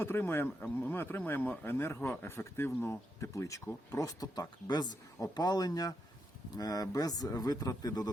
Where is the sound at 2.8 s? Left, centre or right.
Left.